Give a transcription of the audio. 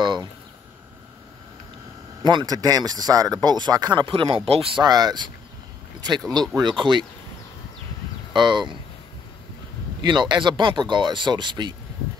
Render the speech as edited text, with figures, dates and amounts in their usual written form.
Wanted to damage the side of the boat. So I kind of put them on both sides to take a look real quick. You know, as a bumper guard, so to speak.